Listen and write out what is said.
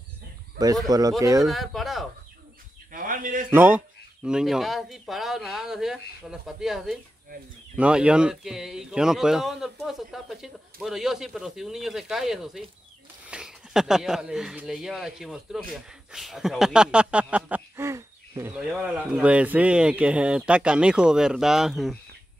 Pues por lo que yo... Parado. No, no, yo. Te quedas así parado, nadando así, con las patillas así. No, yo no puedo. No está hondo el pozo, está pechito. Bueno, yo sí, pero si un niño se cae, eso sí. Le lleva la chimostrofia. Hasta. Se lo lleva la Pues sí, que está canijo, ¿verdad?